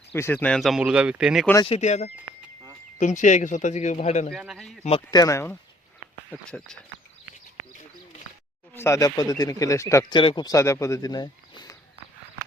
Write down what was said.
विशेष नाही, यांचा मुलगा विकते. आणि कोणाची शेती आहे आता? तुमची आहे की स्वतःची की भाड्यानं आहे? मग त्या नाही हो ना. अच्छा. खूप साध्या पद्धतीने केलं, स्ट्रक्चर आहे खूप साध्या पद्धतीने आहे.